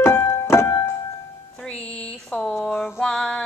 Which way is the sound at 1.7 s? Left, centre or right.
Left.